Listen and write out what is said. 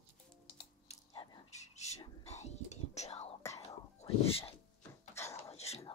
要不要试试慢一点？主要我开了回声，开了回声的。